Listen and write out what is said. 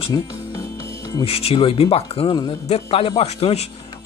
Né? Um estilo aí bem bacana, né? Detalha bastante.